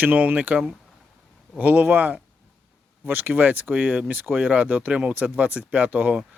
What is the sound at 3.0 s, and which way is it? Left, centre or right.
Speech, right.